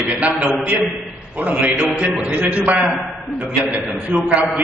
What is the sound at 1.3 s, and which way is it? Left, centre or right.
A man's voice, right.